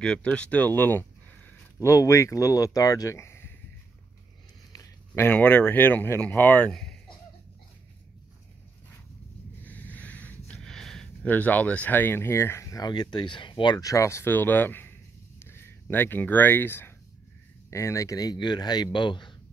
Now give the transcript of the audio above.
Good. They're still a little weak, a little lethargic. Man, whatever hit them, hit them hard. There's all this hay in here. I'll get these water troughs filled up. And they can graze and they can eat good hay both.